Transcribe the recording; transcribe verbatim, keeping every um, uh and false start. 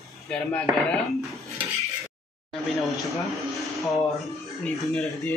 गर्मा गर्म खाना पीना हो चुका और नीतू ने रख दिए।